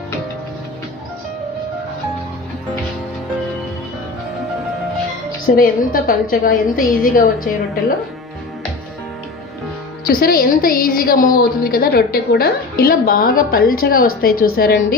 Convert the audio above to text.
చూసారా ఎంత పల్చగా ఎంత ఈజీగా వచ్చాయి రొట్టెలు. చూసారా ఎంత ఈజీగా మూవ్ అవుతుంది కదా రొట్టె కూడా. ఇలా బాగా పల్చగా వస్తాయి చూసారండి.